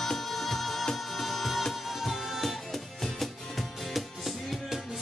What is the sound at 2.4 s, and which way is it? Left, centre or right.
Music, centre.